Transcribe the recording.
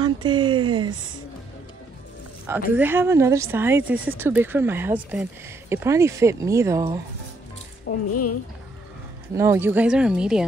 Want this. Do they have another size? This is too big for my husband. It probably fit me though. Or me. No, you guys are a medium.